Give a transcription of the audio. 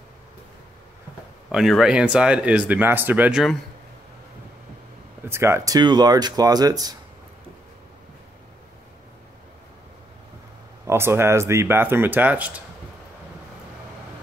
On your right-hand side is the master bedroom. It's got two large closets. Also has the bathroom attached.